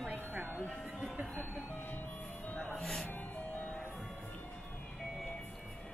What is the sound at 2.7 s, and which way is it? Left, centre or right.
Speech, centre.